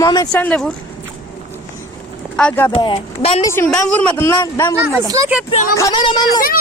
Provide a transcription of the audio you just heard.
Muhammed sen de vur. Aga be. Ben de şimdi ben vurmadım lan. Ben vurmadım. Islak yapıyorum. Kameramanla.